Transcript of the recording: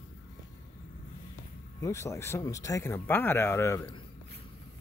Looks like something's taking a bite out of it.